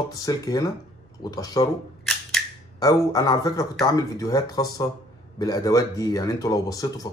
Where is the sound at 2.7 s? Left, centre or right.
Centre.